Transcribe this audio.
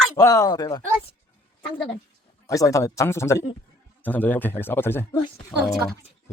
와, 대박. 장수장자리. 아이스 와인 다음에 장수 잠자리? 장수 잠자리. 오케이, 알겠어. 아빠 차례지? 와, 씨. 어, 지금.